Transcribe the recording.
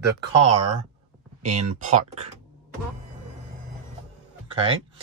The car in park. Okay.